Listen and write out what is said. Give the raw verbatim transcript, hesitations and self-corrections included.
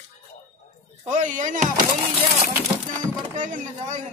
ओ ये ना बोली ये अपन बरकेगा न जाएगा।